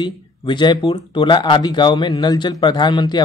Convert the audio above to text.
विजयपुर, तोला आदि गांवों में नल जल प्रधानमंत्री।